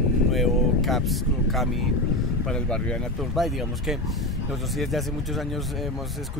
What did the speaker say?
Nuevo CAPS o CAMI para el barrio de Anaturbay. Digamos que nosotros sí desde hace muchos años hemos escuchado.